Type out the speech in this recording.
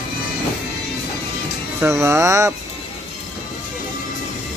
Sarap!